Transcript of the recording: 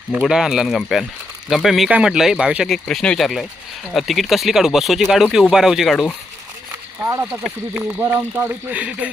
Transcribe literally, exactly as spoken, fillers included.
मुगडाळ आणला ना गंप्यान. गंप्या, मी काय म्हटलंय, भाविशाक एक प्रश्न विचारलाय, अ, तिकीट कसली काढू, बसोची काढू की उभा राहूची काढू? काढ आता कसली तरी, उभं राहून काढू की असली तरी.